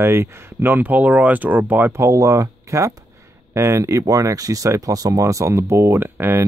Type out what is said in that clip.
A nonpolarized or a bipolar cap, and it won't actually say plus or minus on the board, and